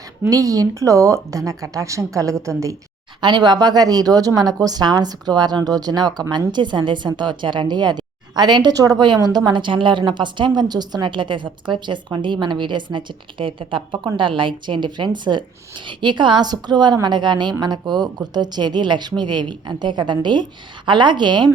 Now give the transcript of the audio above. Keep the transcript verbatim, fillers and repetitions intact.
నీ ఇంట్లో ధన కటాక్షం కలుగుతుంది అని బాబాగారు ఈరోజు మనకు శ్రావణ శుక్రవారం రోజున ఒక మంచి సందేశంతో వచ్చారండి. అది అదేంటో చూడబోయే ముందు మన ఛానల్ ఎవరైనా ఫస్ట్ టైం కానీ చూస్తున్నట్లయితే సబ్స్క్రైబ్ చేసుకోండి. మన వీడియోస్ నచ్చేటట్లయితే తప్పకుండా లైక్ చేయండి ఫ్రెండ్స్. ఇక శుక్రవారం అనగానే మనకు గుర్తొచ్చేది లక్ష్మీదేవి, అంతే కదండి. అలాగే.